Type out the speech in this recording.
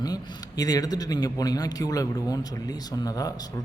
இதை எடுத்துகிட்டு நீங்கள் போனீங்கன்னா க்யூவில் விடுவோம்னு சொல்லி சொன்னதாக.